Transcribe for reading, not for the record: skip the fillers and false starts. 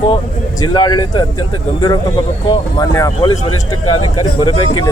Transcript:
ಜಿಲ್ಲಾಡಳಿತ ಅತ್ಯಂತ ಗಂಭೀರವಾಗಿ ತಗೋಬೇಕು. ಮಾನ್ಯ ಪೊಲೀಸ್ ವರಿಷ್ಠಾಧಿಕಾರಿ ಬರಬೇಕಿಲ್ಲ.